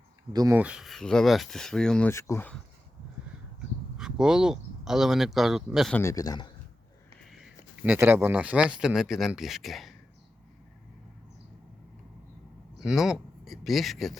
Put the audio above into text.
Думав завести свою внучку в школу, але вони кажуть, ми самі підемо. Не треба нас вести, ми підемо пішки. Ну, і пішки.